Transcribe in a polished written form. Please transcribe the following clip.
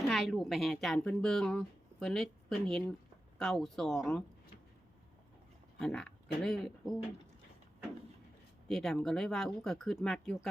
ถ่ายรูปไปให้อาจารย์เพิ่นเบิ่ง เพิ่นเห็น 92 หั่นล่ะ ก็เลย โอ้ เจ๊ดำก็เลยว่า อู้ ก็คิดมักอยู่